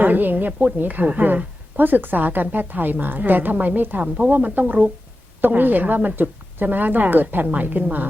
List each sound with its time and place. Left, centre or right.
0.0 s a woman's voice: right